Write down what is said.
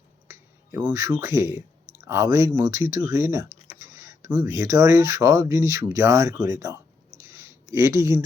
এবং সুখে আবেগ মথিত হয়ে না তুমি ভেতরের সব জিনিস উজাড় করে দাও। এটি কিন্তু।